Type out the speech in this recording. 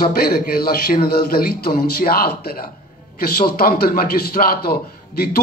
Sapere che la scena del delitto non si altera, che soltanto il magistrato di